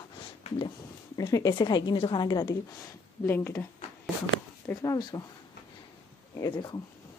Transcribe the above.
इसमें ऐसे खाएगी नहीं तो खाना गिरा देगी ब्लैंकेट में। देखो, देख रहे हो आप इसको, ये देखो।